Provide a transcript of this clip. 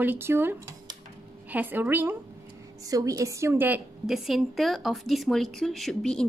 Molecule has a ring, so we assume that the center of this molecule should be in